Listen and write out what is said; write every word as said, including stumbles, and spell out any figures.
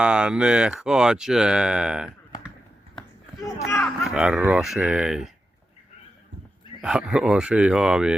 Не хоче. Хороший. Хороший Гобі.